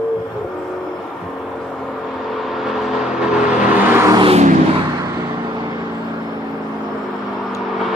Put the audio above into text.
(no speech)